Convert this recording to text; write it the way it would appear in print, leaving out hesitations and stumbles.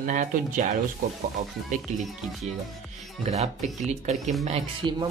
है तो जायरोस्कोप का ऑप्शन पे क्लिक कीजिएगा। ग्राफ पे क्लिक करके मैक्सिमम